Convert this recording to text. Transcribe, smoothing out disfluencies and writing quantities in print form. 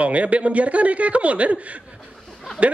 Ya, biar membiarkan ya, kayak come on, man. Dan